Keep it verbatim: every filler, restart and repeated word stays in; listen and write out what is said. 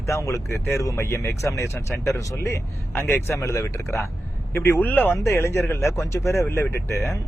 தான் உங்களுக்கு தேர்வு மையம், எக்ஸாமினேஷன் சென்டர்னு சொல்லி அங்க எக்ஸாம் எழுத விட்டுருக்கிறான். இப்படி உள்ள வந்த இளைஞர்கள்ல கொஞ்சம் பேரை வெளில விட்டுட்டு.